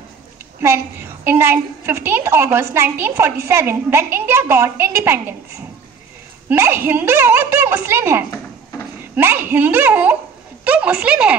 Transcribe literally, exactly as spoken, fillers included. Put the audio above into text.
When in fifteenth August nineteen forty-seven, when India got independence. मैं हिंदू हूँ, तू मुस्लिम है। मैं हिंदू हूँ, तू मुस्लिम है।